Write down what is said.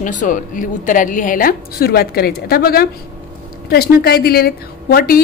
उत्तरात लिहायला सुरुवात करायची. आता बघा, प्रश्न काय दिलेले आहेत? What